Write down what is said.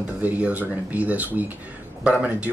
The videos are going to be this week, but I'm going to do